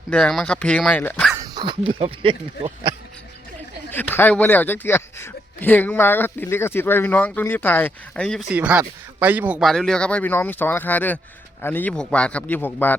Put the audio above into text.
แดงมั้งครับเพลงใหม่แหละ เบื่อเพลงว่ะ ถ่ายมาแล้วจักเทื่อ เพลงมาก็ติดลิขสิทธิ์ไว้พี่น้องต้องรีบถ่าย อันนี้24 บาท ไป26 บาทเร็วๆครับให้พี่น้องมีสองราคาเด้ออันนี้26 บาทครับ26 บาท